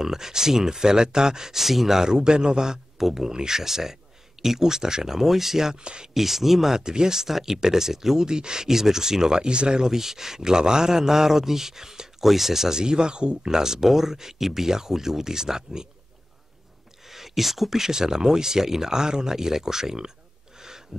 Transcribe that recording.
Sin Feleta, sina Rubenova, pobuniše se. I ustaše na Mojsija i s njima 250 ljudi između sinova Izraelovih, glavara narodnih, koji se sazivahu na zbor i bijahu ljudi znatni. I skupiše se na Mojsija i na Arona i rekoše im: